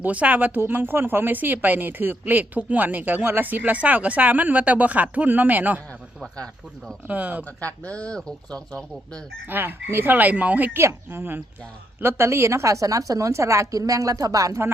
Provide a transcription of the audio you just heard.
บูชาวัตถุมงคลของแม่ซี่ไปนี่ถือเลขทุกงวดนี่ก็งวดละ10ละ20ก็ซ่ามันว่าแต่บ่ขาดทุนเนาะแม่เนาะ จ้ามันก็ว่าขาดทุนดอก เออ เอาคักๆเด้อ6226เด้อ มีเท่าไหร่เหมาให้เกลี้ยง จ้า ลอตเตอรี่เนาะค่ะสนับสนุนสลากกินแบ่งรัฐบาลเท่านั้น